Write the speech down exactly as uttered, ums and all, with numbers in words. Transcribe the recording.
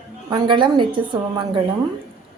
మంగళం నిత్య శుభమంగళం.